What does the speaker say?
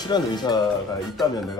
출연 의사가 있다면 내가.